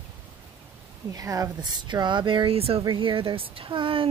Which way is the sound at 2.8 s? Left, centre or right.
Right.